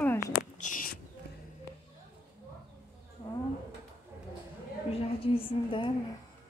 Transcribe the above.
Gente. Ó, o jardinzinho dela.